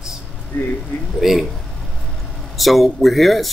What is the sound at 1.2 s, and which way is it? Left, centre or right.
Speech, centre.